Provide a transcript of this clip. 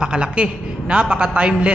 Napakalaki, napaka-timeless.